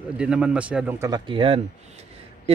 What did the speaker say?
Di naman masyadong kalakihan.